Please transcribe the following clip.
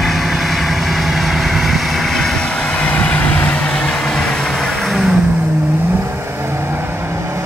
(no speech)